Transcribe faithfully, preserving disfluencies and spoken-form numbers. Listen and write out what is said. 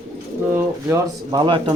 তো ভিউয়ার্স, ভালো একটা।